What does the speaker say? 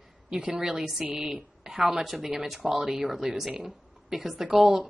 You can really see how much of the image quality you're losing, because the goal